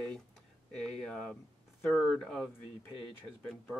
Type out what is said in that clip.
A third of the page has been burned.